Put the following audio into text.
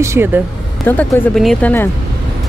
Vestida. Tanta coisa bonita, né?